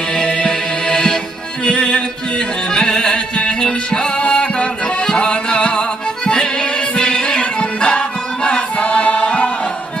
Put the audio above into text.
Эп килметӗм ҫакӑн тата эсир кунта пулмасан.